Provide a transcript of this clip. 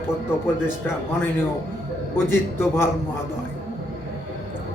নিরাপত্তা উপদেষ্টা মাননীয় অজিত দোভাল মহোদয়।